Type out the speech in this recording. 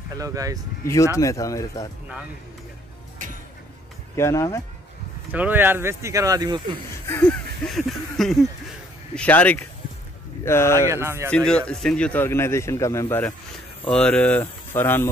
Hello guys. Youth में था मेरे साथ। नाम ही भूल गया। क्या नाम है? छोड़ो यार, बेइज्जती करवा दी मुझे। शारिक सिंध यूथ ऑर्गेनाइजेशन का मेंबर है और फरहान।